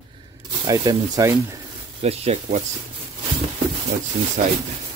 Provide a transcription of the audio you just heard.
Item inside. Let's check what's inside.